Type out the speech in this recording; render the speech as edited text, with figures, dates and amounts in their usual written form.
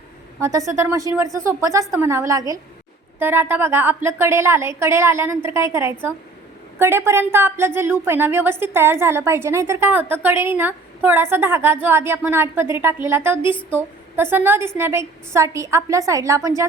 तसं तर मशीनवरचं सोपंच असतं म्हणावं लागेल. तर आता बघा, आपलं कडेला आलं आहे. कडेला आल्यानंतर काय करायचं, कडेपर्यंत आपलं जे लूप आहे ना व्यवस्थित तयार झालं पाहिजे. नाहीतर काय होतं, कडेने ना थोडासा धागा जो आधी आपण 8 पदरी टाकलेला तो दिसतो. तसं न दिसण्यासाठी आपल्या साईडला आपण ज्या